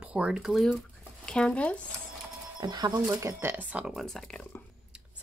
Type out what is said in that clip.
Poured glue canvas and have a look at this. Hold on one second. So